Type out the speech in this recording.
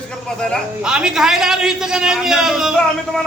करत बसायला. आम्ही खायला आलो इथं का नाही? नुसतं आम्ही तुम्हाला.